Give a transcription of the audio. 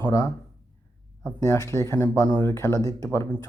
ভরা। আপনি আসলে এখানে বানরের খেলা দেখতে পারবেন।